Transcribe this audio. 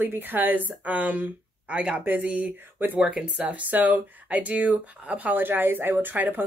Because I got busy with work and stuff. So I do apologize. I will try to post.